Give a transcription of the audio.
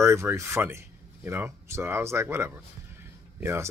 Very, very funny, you know? So I was like, whatever. You know,